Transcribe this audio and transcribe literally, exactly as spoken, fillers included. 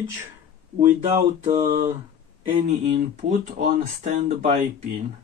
Without uh, any input on standby pin.